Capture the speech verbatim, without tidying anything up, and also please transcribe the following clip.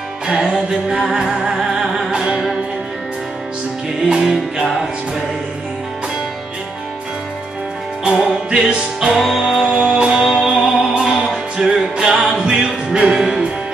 Having eyes again God's way. On this altar, God will prove.